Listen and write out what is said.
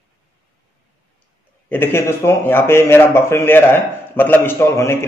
ये देखिए दोस्तों, यहाँ पे मेरा बफरिंग ले रहा है, मतलब इंस्टॉल होने के।